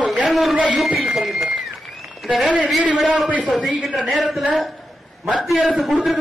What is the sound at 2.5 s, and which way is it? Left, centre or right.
Speech, right.